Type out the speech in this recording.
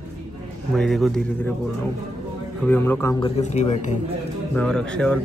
भाई देखो धीरे धीरे बोल रहा हूँ, अभी हम लोग काम करके फ्री बैठे हैं, मैं और अक्षय और।